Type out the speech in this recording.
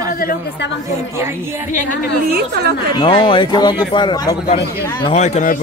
De los que estaban con Listo, los quería. No, es que va a ocupar. No, es que no.